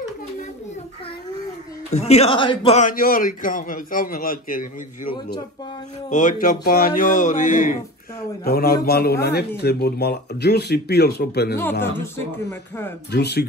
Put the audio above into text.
Jaj, paňori kamel, kamel lakeri, mi džildo. Oj, ča paňori. To ona od mala, ona nechce od mala. Džusi pijel, so phenes, na. No, ta džusiki mek, he. Džusiki.